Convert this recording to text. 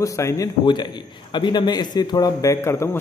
वो sign in हो जाएगी। अभी ना मैं इससे थोड़ा बैक करता हूँ।